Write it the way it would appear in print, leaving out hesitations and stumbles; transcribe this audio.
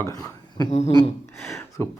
Su.